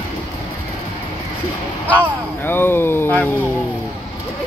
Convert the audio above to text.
Oh.